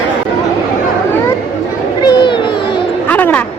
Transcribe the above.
അടങ്ങടാ.